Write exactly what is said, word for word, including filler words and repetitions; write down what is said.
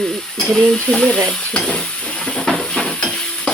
Green chilli, red chilli.